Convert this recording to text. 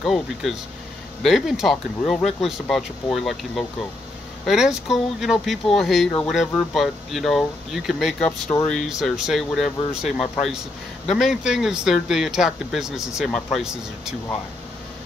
Go, because they've been talking real reckless about your boy Lucky Loco. And that's cool, you know, people hate or whatever, but, you know, you can make up stories or say whatever, say my prices. The main thing is they attack the business and say my prices are too high.